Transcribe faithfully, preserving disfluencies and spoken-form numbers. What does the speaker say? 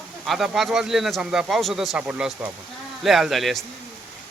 आता पाच वाजले ना, समजा पावसातच सापडलो असतो आपण, लय हाल झाले असते.